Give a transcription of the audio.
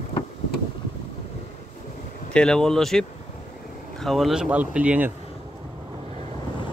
Telefonlaşyp, habarlaşyp alyp bilýäňiz.